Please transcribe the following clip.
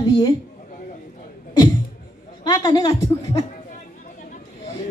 Thiĩ gaka nĩ gatuka.